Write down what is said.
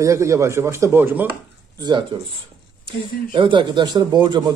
Yavaş yavaş da borcamı düzeltiyoruz. Evet arkadaşlar, borcamı.